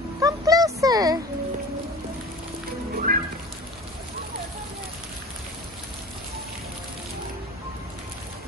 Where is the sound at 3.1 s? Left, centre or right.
Right.